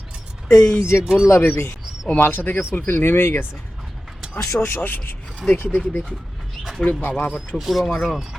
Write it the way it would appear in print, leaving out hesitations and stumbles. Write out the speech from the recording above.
এই যে গোল্লা বেবি, ও মালসা থেকে ফুলফিল নেমেই গেছে। আসো আসো আসো আসো, দেখি দেখি দেখি। ওরে বাবা, আবার ঠুকুরও মারো।